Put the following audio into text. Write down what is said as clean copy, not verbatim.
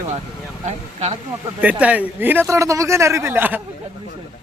കണക്ക് മൊത്തം തെറ്റായി. മീൻ എത്ര ഉണ്ടെന്ന് നമുക്ക് തന്നെ അറിയത്തില്ല.